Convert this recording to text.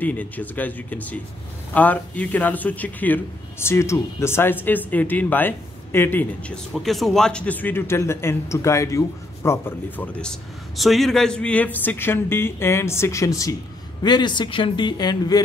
Inches, guys, you can see. Or you can also check here C2, the size is 18 by 18 inches. Okay, so watch this video till the end to guide you properly for this. So here guys, we have section D and section C. Where is section D and where